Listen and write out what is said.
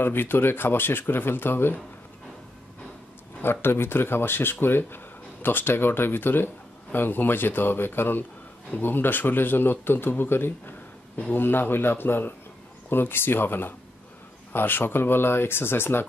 ভিতরে খাবার শেষ করে ফেলতে হবে। 8টার ভিতরে খাবার শেষ করে 10টা 11টার ভিতরে ঘুমাই যেতে হবে, কারণ ঘুমটা শরীরের জন্য অত্যন্ত উপকারী। ঘুম না হইলে আপনার কোনো কিছুই হবে না। আর সকালবেলা এক্সারসাইজ না।